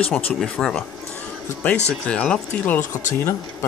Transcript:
This one took me forever. Because basically, I love the Lotus Cortina, but